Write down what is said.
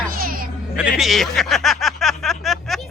อันนี้พี่เอก